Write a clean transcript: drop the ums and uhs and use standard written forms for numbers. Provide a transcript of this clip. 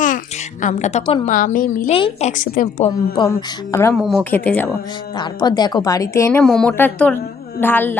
আমরা তখন মা মেয়ে মিলেই একসাথে পম পম আমরা মোমো খেতে যাব। তারপর দেখো বাড়িতে এনে মোমোটা তো ঢাললাম।